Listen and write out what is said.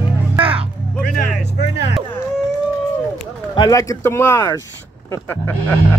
Very nice, very nice. I like it too much.